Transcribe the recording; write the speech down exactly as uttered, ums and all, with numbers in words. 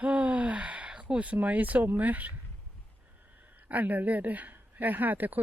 Åh, kose meg i sommer. Allerede. Jeg hater.